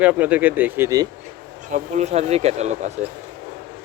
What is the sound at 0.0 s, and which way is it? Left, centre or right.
Speech, centre.